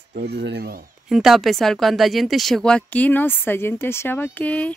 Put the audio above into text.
Todos alemão. Então, pessoal, quando a gente chegou aqui, nossa, a gente achava que...